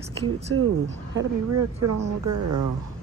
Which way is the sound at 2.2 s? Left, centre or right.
Right.